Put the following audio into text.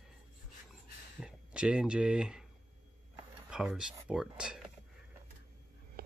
J&J Power Sport.